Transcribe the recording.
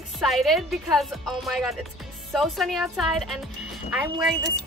Excited because oh my god, it's so sunny outside and I'm wearing this.